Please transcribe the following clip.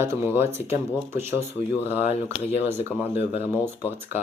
Році Кен Блок почав свою реальну кар'єру за командою Vermont Sports Car.